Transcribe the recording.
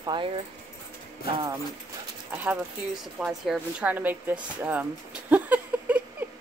Fire. I have a few supplies here. I've been trying to make this.